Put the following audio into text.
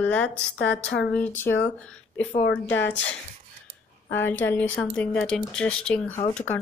Let's start our video. Before that, I'll tell you something that interesting, how to